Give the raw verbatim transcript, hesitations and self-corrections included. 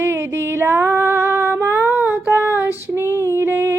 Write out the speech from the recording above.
দিলাম আকাশ নীলে।